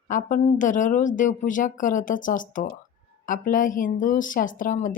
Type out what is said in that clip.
आपण दररोज देवपूजा करतच असतो. आपल्या हिंदू शास्त्रामध्ये.